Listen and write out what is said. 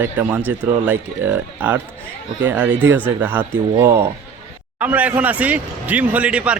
একটা মানচিত্র লাইক আর্থ, ওকে। আর এদিকে আছে একটা হাতি। ও আমরা এখন আছি dream holiday park.